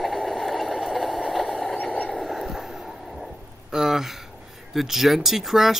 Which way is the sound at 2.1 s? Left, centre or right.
Centre.